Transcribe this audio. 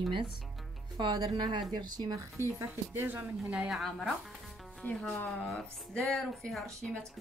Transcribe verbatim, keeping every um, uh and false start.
فدرنا هذه الرشيمه خفيفة حيت déjà من هنايا عامرة، فيها في الصدر وفيها رشيمات.